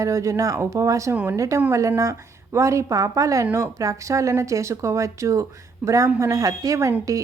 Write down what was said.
రోజున ఉపవాసం ఉండటం వలన వారి పాపాలను ప్రక్షాళన చేసుకోవచ్చు. బ్రాహ్మణ హత్య వంటి.